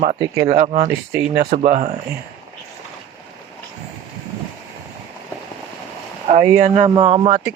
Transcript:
Kamatik, kailangan stay na sa bahay. Ayan na mga kamatik.